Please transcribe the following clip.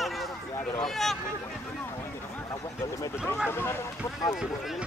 Pero te mete 30 penales en un partido, weón.